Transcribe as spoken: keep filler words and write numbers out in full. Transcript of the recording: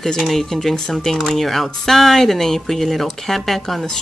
Because you know you can drink something when you're outside, and then you put your little cap back on the